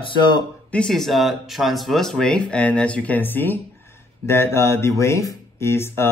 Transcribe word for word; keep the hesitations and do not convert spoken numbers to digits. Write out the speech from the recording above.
So this is a transverse wave, and as you can see that uh, the wave is uh,